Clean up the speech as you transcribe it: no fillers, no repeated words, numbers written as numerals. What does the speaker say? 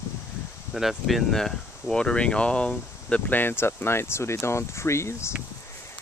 That I've been watering all the plants at night so they don't freeze.